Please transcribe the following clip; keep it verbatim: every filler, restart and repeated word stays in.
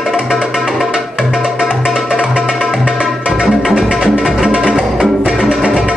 (no speech)